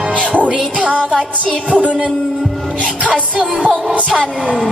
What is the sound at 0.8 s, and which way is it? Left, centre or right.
Speech, left.